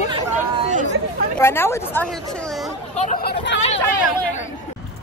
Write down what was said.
Right now we're just out here chilling. Hold on, hold on.